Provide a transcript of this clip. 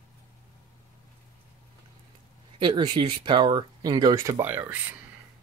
It receives power and goes to BIOS.